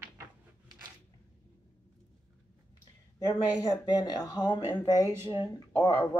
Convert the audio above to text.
There may have been a home invasion or a